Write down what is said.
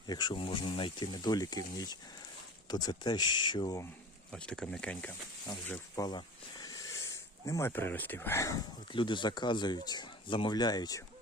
Якщо можна знайти недоліки в ній, то це те, що ось така м'якенька, а вже впала. Немає приростів. От люди заказують, замовляють.